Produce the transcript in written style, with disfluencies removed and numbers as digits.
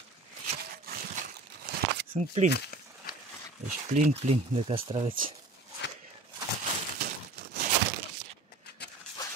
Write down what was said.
Sunt plini. Deci plin, plin de castraveți.